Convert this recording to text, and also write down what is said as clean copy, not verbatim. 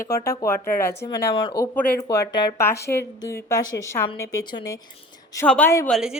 কটা কোয়ার্টার আছে, মানে আমার ওপরের কোয়ার্টার, পাশের দুই পাশের, সামনে পেছনে, সবাই বলে যে।